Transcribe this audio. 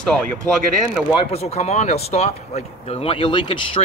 You plug it in, the wipers will come on, they'll stop. Like, they want your linkage straight.